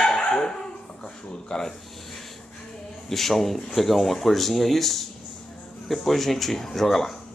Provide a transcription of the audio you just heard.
A cor, a cachorro do caralho. Deixar pegar uma corzinha isso. Depois a gente joga lá.